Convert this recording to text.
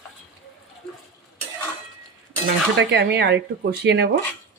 মাংসটাকে আমি আর একটু কষিয়ে নেব।